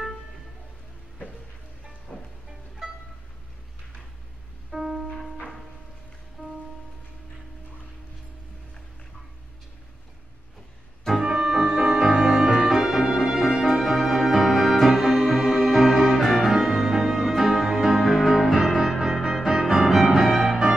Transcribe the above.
(no speech)